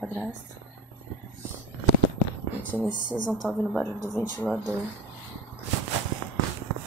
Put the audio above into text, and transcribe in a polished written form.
Padrasto. Não sei nem se vocês vão estar ouvindo o barulho do ventilador.